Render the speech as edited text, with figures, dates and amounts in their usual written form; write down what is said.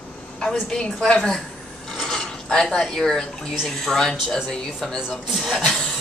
I was being clever. I thought you were using brunch as a euphemism.